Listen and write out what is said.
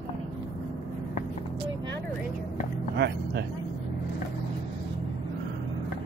All right. Hey.